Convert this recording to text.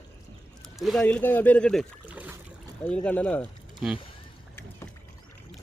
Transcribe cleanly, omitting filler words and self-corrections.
இழுக்கா இழுக்கா, அப்படியே இருக்கட்டு. அது இழுக்காண்டானா? ம்.